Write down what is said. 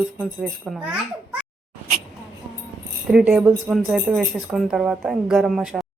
Spoons వేసుకున్నాను. 3 table spoons అయితే వేసేసుకున్న తర్వాత గరం మసాలా.